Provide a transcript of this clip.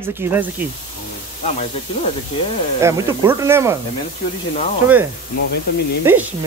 Isso aqui, né? Isso aqui. Ah, mas esse aqui não é, esse aqui é... É muito curto, né, mano? É menos que o original, Deixa eu ver. 90 milímetros. Ixi,